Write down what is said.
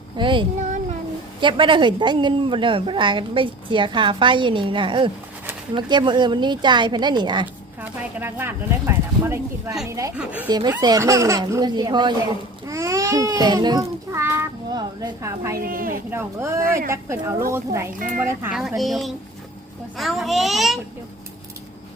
เฮ้ย เก็บไว้ได้เหยได้เงินบ่ได้บ่ได้ก็ไปเสียค่าไฟอยู่นี่นะเออมาเก็บมื้ออื่นมันนี่จ่ายเพิ่นได้นี่นะ ค่าไฟกำลังลาดเราได้ไปนะบ่ได้คิดว่านี่ได้ เตรียมไว้100,000นะมื้อสิพออยู่100,000 ว้าวเลยค่าไฟนี่เฮ้ยพี่น้องเอ้ยจักเพิ่นเอาโลเท่าไหร่ยังบ่ได้ถามเพิ่นอยู่ เอาเอง อยู่